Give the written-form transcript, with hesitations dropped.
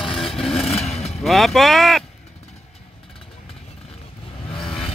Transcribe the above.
Up, up!